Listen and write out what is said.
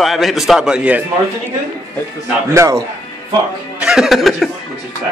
I haven't hit the start button yet. Is Marth any good? Not really. No. Fuck. Which is sad.